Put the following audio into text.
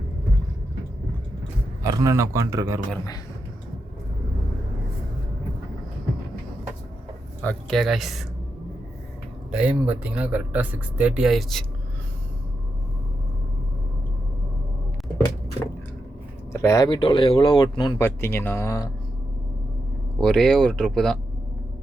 அருணன் உட்காந்துருக்காரு பாருங்க. Okay guys, time பார்த்தீங்கன்னா கரெக்டாக 6:30 ஆயிடுச்சு. ரேபிட்டோவில் எவ்வளோ ஓட்டணும்னு பார்த்தீங்கன்னா ஒரே ஒரு ட்ரிப்பு தான்.